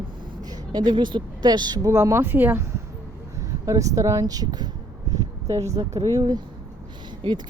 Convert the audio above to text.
Я дивлюсь, тут теж була мафія, ресторанчик. Теж закрили.